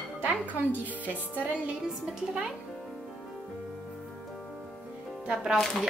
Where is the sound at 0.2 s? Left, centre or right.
Right.